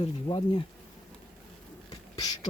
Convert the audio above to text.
Czerwi ładnie.